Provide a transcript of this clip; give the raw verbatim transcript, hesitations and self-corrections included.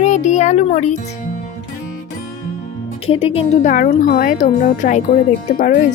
Ready আলু মরিচ। খেতে কিন্তু দারুণ হয়, তোমরাও ট্রাই করে দেখতে পারো।